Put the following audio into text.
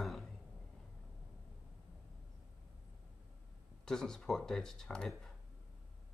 Doesn't support data type.